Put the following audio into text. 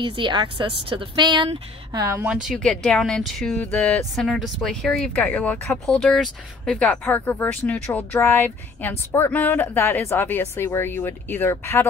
Easy access to the fan. Once you get down into the center display here, you've got your little cup holders. We've got park, reverse, neutral, drive, and sport mode. That is obviously where you would either pedal.